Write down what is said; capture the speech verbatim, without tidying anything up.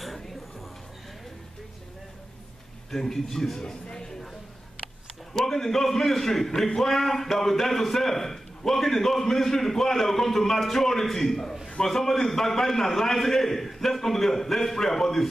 Thank you, Jesus. Working in God's ministry require that we die to self. Working in God's ministry require that we come to maturity. When somebody is backbiting and lying, say, hey, let's come together. Let's pray about this.